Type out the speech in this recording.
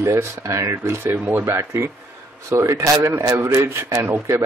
less and it will save more battery. So it has an average and okay.